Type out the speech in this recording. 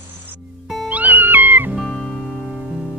(no speech)